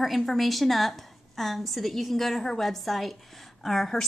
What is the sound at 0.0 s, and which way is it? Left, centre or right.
A woman's voice, centre.